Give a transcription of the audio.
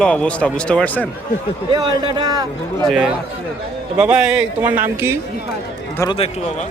অবস্থা বুঝতে পারছেন যে বাবা, এই তোমার নাম কি? ধরো তো একটু বাবা।